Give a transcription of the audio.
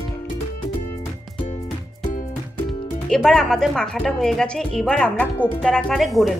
এবার আমাদের মাখাটা হয়ে গেছে। এবার আমরা কোপ্তার আকারে গড়ে।